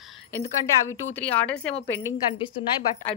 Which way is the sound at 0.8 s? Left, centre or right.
Centre.